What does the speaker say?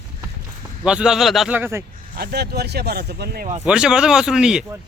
वासरू दाताला कसं आहे? आदत, वर्षभराचं पण नाही वासरू. वर्षभराचं वासरू नाही आहे.